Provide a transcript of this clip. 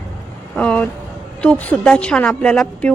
तूपसुद्धा छान आपल्याला.